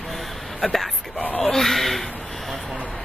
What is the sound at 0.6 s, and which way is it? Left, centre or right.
Speech, centre.